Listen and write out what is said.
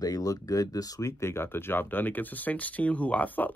They look good this week. They got the job done against the Saints team, who I thought